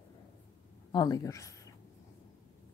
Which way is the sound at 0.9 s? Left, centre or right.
Centre.